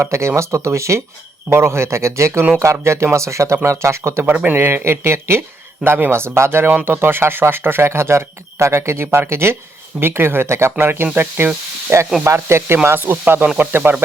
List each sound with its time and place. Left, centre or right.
0.0 s speech: right
4.3 s speech: right